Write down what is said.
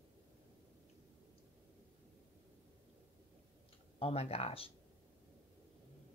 Oh my gosh.